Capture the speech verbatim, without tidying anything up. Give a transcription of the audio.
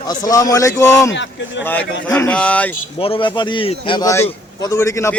আসসালামু আলাইকুম। ভাই। বড় ব্যাপারী, তিল কত কত করে কিনা?